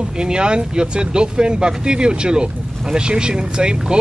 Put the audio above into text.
עניין יוצא דופן באקטיביות שלו. אנשים שנמצאים כל